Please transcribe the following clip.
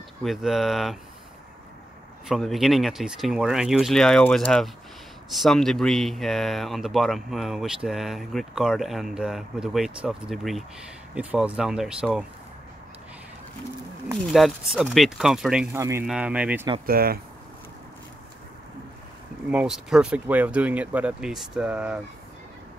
With from the beginning at least clean water. And usually I always have some debris on the bottom, which the grit guard and with the weight of the debris it falls down there. So that's a bit comforting. I mean, maybe it's not the most perfect way of doing it, but at least.